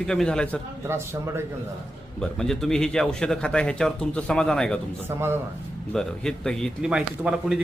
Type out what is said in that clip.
कमी झालाय सर? त्रास 100% कमी झाला. बरं, म्हणजे तुम्ही ही जी औषधं खाताय ह्याच्यावर तुमचं समाधान आहे का तुमचं? समाधान आहे. बरं, हे इथली माहिती तुम्हाला कोणी दिली?